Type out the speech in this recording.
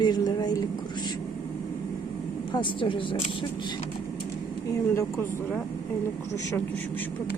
1 lira 50 kuruş. Pastörize süt 29 lira 50 kuruşa düşmüş bakın.